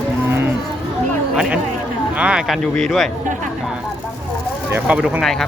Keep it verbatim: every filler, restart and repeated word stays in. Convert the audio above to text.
อืม มี อันนี้อันอ่ากัน ยู วี ด้วยอ่า เดี๋ยวเข้าไปดูข้างในครับ